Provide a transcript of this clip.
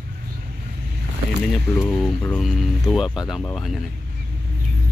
Nah, ininya belum tua batang bawahnya nih.